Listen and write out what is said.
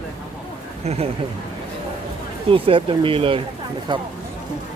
ตู้เซฟยังมีเลยนะครับ